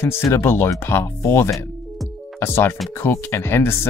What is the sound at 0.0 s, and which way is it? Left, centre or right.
Speech, left.